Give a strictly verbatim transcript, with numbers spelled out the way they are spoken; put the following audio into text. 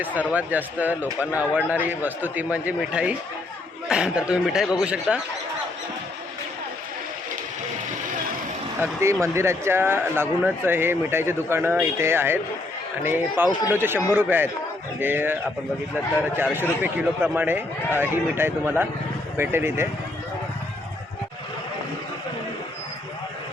सर्वात जास्त लोकांना आवडणारी वस्तू ती म्हणजे मिठाई. तर तुम्ही मिठाई बघू शकता, अगदी मंदिराच्या लागूनच हे मिठाईचे दुकानं इथे आहेत आणि पाव किलोचे शंभर रुपये आहेत. म्हणजे आपण बघितलं तर चारशे रुपये किलोप्रमाणे अ, ही मिठाई तुम्हाला भेटेल इथे.